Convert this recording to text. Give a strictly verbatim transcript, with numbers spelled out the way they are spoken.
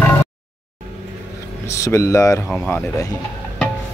बिस्मिल्लाहिर्रहमानिर्रहीम।